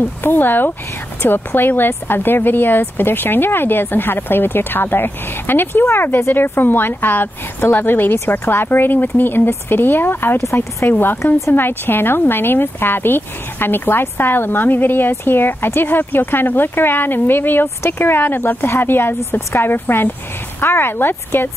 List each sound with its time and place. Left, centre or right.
0.2 s speech: left
10.5 s speech: left
10.9 s speech: left